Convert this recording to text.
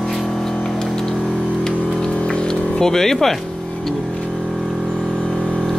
Coube aí, pai?